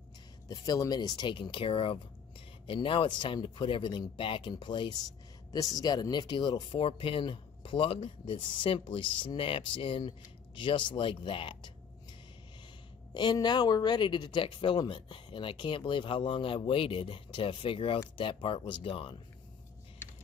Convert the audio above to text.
The filament is taken care of, and now it's time to put everything back in place. This has got a nifty little 4-pin plug that simply snaps in just like that. And now we're ready to detect filament, and I can't believe how long I waited to figure out that that part was gone.